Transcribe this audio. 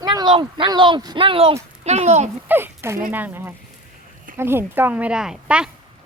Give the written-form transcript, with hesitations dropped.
นั่งลง นั่งลง นั่งลง นั่งลง มันไม่นั่งนะคะ มันเห็นกล้องไม่ได้ไปะ